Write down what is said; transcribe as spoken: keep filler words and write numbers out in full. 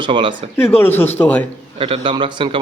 সবল আছে? কি গরু সুস্থ ভাই। এটার দাম রাখছেন কেমন?